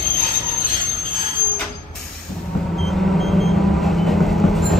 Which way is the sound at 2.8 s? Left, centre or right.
Centre.